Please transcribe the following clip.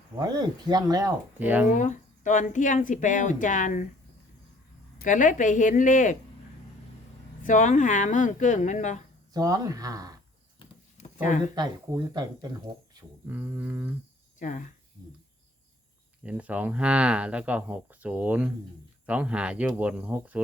ไว้เที่ยงแล้ว เที่ยง โอ้ตอนเที่ยงสิไปเอาจานก็เลยไปเห็นเลข25เมืองเกิ้งแมันบ่ 25ตัวอยู่ใต้คู่อยู่ใต้มันเป็น60 อืม จ้ะ เห็น25แล้วก็60 25อยู่บน60